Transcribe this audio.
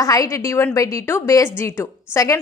Height d1 by d2, base d2. Second.